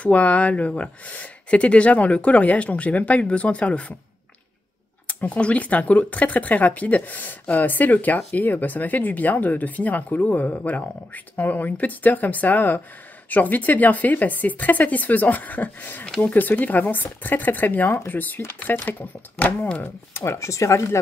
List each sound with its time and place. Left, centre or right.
0.0 s speech: left
5.0 s speech: left
20.2 s speech: left